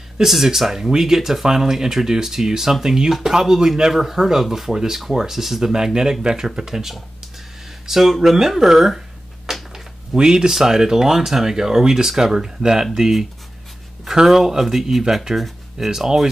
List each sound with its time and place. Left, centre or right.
0.2 s speech: centre
9.5 s a sound: centre
10.1 s speech: centre